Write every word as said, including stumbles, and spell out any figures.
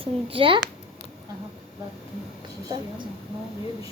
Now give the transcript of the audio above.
Atınca Aha, pıtlattım. Şişiyor ama ne oluyor? Bir